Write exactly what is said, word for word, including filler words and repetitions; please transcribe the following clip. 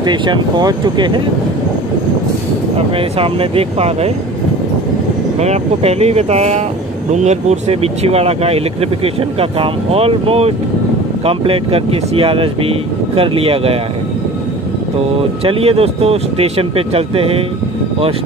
Station पहुंच चुके हैं। आप मेरे सामने देख पा रहे हैं। मैंने आपको पहले ही बताया, डूंगरपुर से बिछीवाड़ा का इलेक्ट्रिफिकेशन का काम ऑलमोस्ट कंप्लीट करके C R S भी कर लिया गया है। तो चलिए दोस्तों, स्टेशन पे चलते हैं और।